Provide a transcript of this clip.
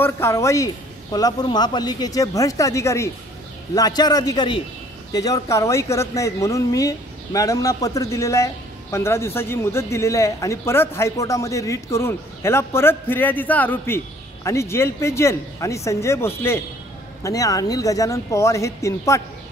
कारवाई कोल्हापूर महापालिकेचे भ्रष्ट अधिकारी, लाचार अधिकारी त्याच्यावर कारवाई करत नाहीत. म्हणून मी मॅडमना पत्र दिलेलं आहे, 15 दिवसाची मुदत दिलेली आहे आणि परत हायकोर्टामध्ये रीट करून ह्याला परत फिर्यादीचा आरोपी आणि जेल पे जेल आणि संजय भोसले आणि अनिल गजानन पवार हे तीनपाट.